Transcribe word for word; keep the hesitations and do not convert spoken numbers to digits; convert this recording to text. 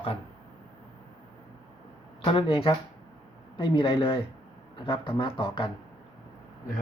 กัน เท่านั้นเองครับ ไม่มีอะไรเลยนะครับธรรมะต่อกัน